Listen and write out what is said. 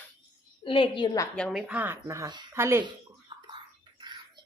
เลขยืนหลักยังไม่พลาดนะคะ ถ้าเลข